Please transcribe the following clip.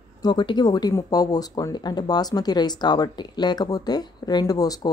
1కి 1.75 పోసుకోండి, అంటే బాస్మతి రైస్ కాబట్టి, లేకపోతే 2 పోసుకోవచ్చు.